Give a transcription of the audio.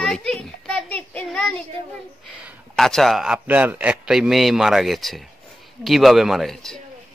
আচ্ছা, আপনার একটাই মেয়ে মারা গেছে, কিভাবে মারা গেছে?